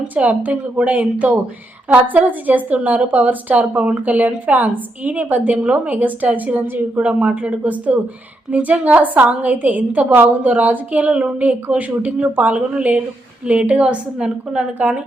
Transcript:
ప్రపంచవ్యాప్తంగా కూడా ఎంతో రచ్చరచ్చ చేస్తున్నారు power star Pawan Kalyan fans. ఈ నేపథ్యంలో మెగాస్టార్ చిరంజీవి కూడా మాట్లాడుకొస్తూ, నిజంగా సాంగ్ అయితే ఎంత బాగుందో, రాజకీయాల నుండి ఎక్కువ షూటింగ్లో పాల్గొనలేరు, లేటుగా వస్తుంది అనుకున్నాను కానీ.